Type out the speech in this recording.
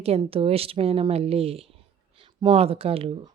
ఎంతో ఇష్టమైన మళ్ళీ మోదకాలు.